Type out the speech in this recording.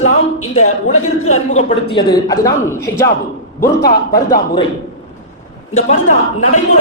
இஸ்லாம் இந்த உலகிற்கு அறிமுகப்படுத்தியது அதுதான் ஹிஜாப், புர்கா, பர்தா முறை. இந்த பர்தா நடைமுறை.